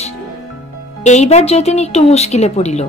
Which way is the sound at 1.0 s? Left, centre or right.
Left.